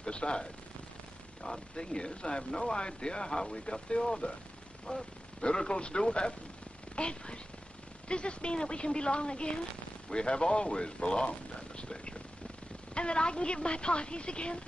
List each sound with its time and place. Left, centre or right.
0.0 s speech: left